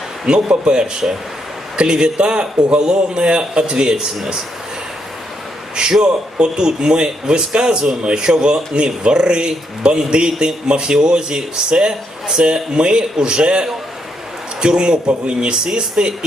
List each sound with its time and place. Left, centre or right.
0.3 s a man's voice: right
5.7 s a man's voice: right